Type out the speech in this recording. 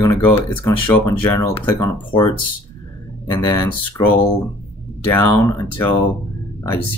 It's going to show up on general, click on ports, and then scroll down until you see.